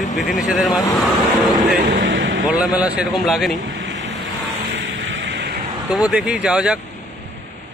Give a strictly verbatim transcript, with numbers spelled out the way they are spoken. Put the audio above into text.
বিধিনিষেধের মধ্যে বল্লা মেলা সেরকম লাগেনি, তবু দেখি যাওয়া যাক।